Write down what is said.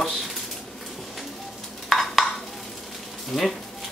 Ini.